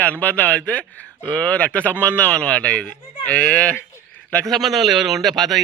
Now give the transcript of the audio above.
అనుబంధం అయితే రక్త సంబంధం అనమాట ఇది. ఏ రక్త సంబంధంలో ఎవరు ఉండే పాత.